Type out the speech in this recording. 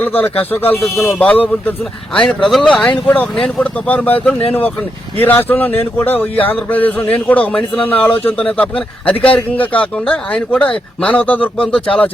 కష్టకాలు తెలుసుకుని వాళ్ళ బాగోగులు తెలుసుకుని ఆయన ప్రజల్లో ఆయన కూడా ఒక, నేను కూడా తుఫాను బాధితులు, నేను ఒకరిని, ఈ రాష్ట్రంలో నేను కూడా, ఈ ఆంధ్రప్రదేశ్లో నేను కూడా ఒక మనిషినన్న ఆలోచనతోనే తప్పని అధికారికంగా కాకుండా ఆయన కూడా మానవతా దృక్పథంతో చాలా.